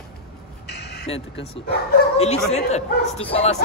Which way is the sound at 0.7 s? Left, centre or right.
Left.